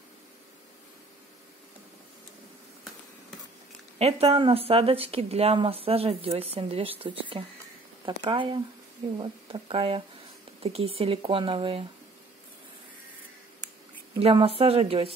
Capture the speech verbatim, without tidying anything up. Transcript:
Это насадочки для массажа десен, две штучки. Такая и вот такая. Такие силиконовые. Для массажа десен.